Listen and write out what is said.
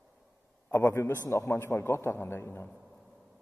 Aber wir müssen auch manchmal Gott daran erinnern.